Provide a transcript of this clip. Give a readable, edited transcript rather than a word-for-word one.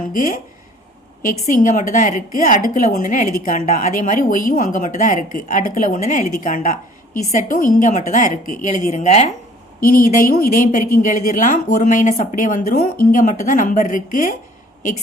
4. X இங்கே மட்டும் தான் இருக்குது, அடுக்கில் ஒன்றுன்னு எழுதிக்காண்டா. அதே மாதிரி ஒய்யும் அங்கே மட்டும் தான் இருக்குது, அடுக்கில் ஒன்றுன்னு எழுதிக்காண்டா. இசட்டும் இங்கே மட்டும் தான் இருக்குது, எழுதிருங்க. இனி இதையும் இதையும் பெருக்கி இங்கே எழுதிடலாம். ஒரு மைனஸ் அப்படியே வந்துடும். இங்கே மட்டும் தான் நம்பர் இருக்குது. எக்ஸ்.